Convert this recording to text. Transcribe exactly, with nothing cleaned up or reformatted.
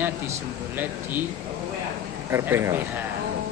Disembelih di R P H. R P H.